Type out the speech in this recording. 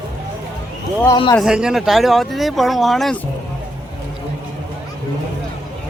જો અમારે સંજયને ટાળ્યો આવતી હતી પણ વાણે.